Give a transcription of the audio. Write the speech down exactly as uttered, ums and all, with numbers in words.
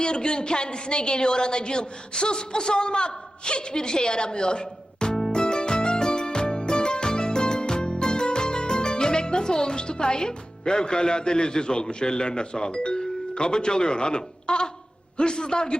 Bir gün kendisine geliyor anacığım. Sus pus olmak hiçbir şey yaramıyor. Yemek nasıl olmuştu Tayyip? Fevkalade leziz olmuş, ellerine sağlık. Kapı çalıyor hanım. Aa, hırsızlar.